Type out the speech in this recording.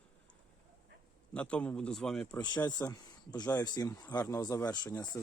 На тому буду з вами прощатися. Бажаю всім гарного завершення сезону.